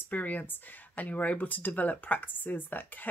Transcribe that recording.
Experience, and you were able to develop practices that